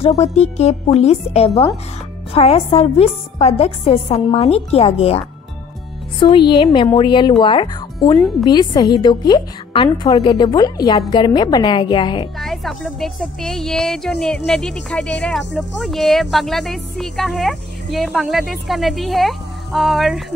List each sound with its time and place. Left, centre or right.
0.0 s a woman's voice: left
12.4 s speech: centre